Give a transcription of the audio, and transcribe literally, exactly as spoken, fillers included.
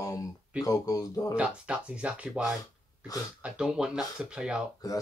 Um, Be- Coco's daughter. That's that's exactly why, because I don't want that to play out.